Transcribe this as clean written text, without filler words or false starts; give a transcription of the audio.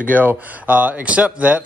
Ago, except that